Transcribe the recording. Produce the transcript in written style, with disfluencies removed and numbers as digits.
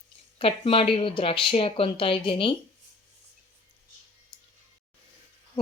Cut ಮಾಡಿರೋ ದ್ರಾಕ್ಷಿ ಹಾಕ್ಕೊತಾ ಇದ್ದೀನಿ.